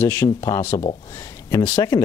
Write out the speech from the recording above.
Possible. In the second